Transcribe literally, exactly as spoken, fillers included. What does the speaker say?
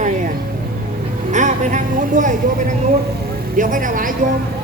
อ่ะ อ่าไปทางนู้นด้วยโยมไปทางนู้น เดี๋ยวค่อยถวายโยม